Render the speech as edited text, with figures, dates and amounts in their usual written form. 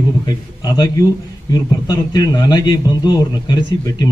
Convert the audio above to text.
ಹೋಗ್ಬೇಕಾಗಿತ್ತು. ಆದಾಗ್ಯೂ ಇವ್ರು ಬರ್ತಾರಂತೇಳಿ ನಾನಾಗೆ ಬಂದು ಅವ್ರನ್ನ ಕರೆಸಿ ಭೇಟಿ.